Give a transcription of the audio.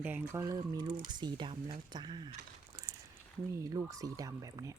แดงก็เริ่มมีลูกสีดำแล้วจ้า นี่ลูกสีดำแบบเนี้ย